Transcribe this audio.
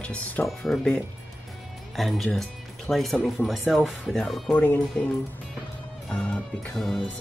Just stop for a bit and just play something for myself without recording anything, because